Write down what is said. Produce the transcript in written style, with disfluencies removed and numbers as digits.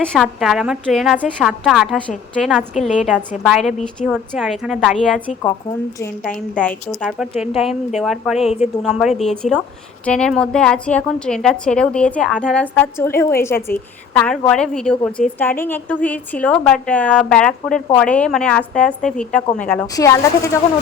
7টা, আর আমার ট্রেন আছে 7:28-এ। ট্রেন আজকে লেট আছে, বাইরে বৃষ্টি হচ্ছে আর এখানে দাঁড়িয়ে আছি কখন ট্রেন টাইম দেয়। তো তারপর ট্রেন টাইম দেওয়ার পরে এই যে 2 নম্বরে দিয়েছিল, ট্রেনের মধ্যে আছি এখন। ট্রেনটা ছেড়েও দিয়েছে, আধা রাস্তা চলেও এসেছি, তারপরে ভিডিও করছি। স্টার্টিং একটু ভিড় ছিল, বাট ব্যারাকপুরের পরে মানে আস্তে আস্তে ভিড়টা কমে গেল। শিয়ালদা থেকে যখন